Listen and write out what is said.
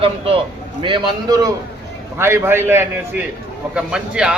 తో మేమందరూ భాయి భాయిలే అనేసి ఒక మంచి.